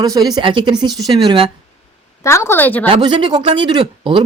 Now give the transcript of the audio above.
Orası öyleyse erkeklerin hiç düşünemiyorum ya. Daha mı kolay acaba? Ya bu üzerimdeki oklar niye duruyor? Olur.